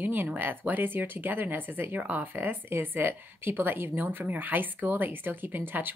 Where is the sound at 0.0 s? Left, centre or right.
Right.